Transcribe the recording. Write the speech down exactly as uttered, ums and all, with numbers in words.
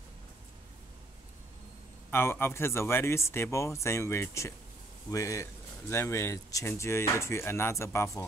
After the value is stable, then we we then we change it to another buffer.